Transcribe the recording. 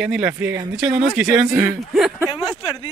Ya ni la friegan. De hecho, no nos quisieron subir. Hemos perdido.